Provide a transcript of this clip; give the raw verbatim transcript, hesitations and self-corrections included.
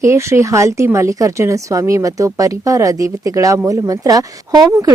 ಶ್ರೀ ಹಾಲ್ತಿ ಮಲ್ಲಿಕಾರ್ಜುನ ಸ್ವಾಮಿ ಮತ್ತು ಪರಿವಾರ ದೇವತೆಗಳ ಮೂಲಮಂತ್ರ ಹೋಮಗಳು.